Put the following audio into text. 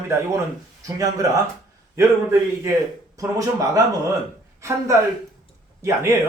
이거는 중요한 거라. 여러분들이 이게 프로모션 마감은 한 달이 아니에요.